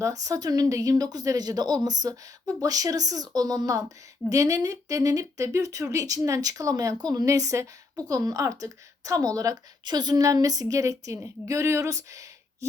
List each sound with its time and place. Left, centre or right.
0.0 s speech: right
9.8 s speech: right